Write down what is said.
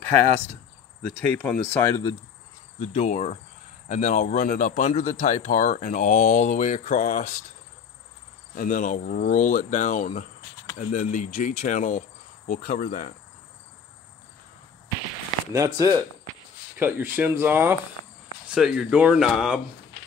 Past the tape on the side of the door, and then I'll run it up under the Typar and all the way across, and then I'll roll it down, and then the J-channel will cover that. And that's it. Cut your shims off, set your doorknob.